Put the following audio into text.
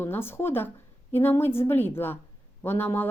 На сходах і на мить зблідла. Вона мала.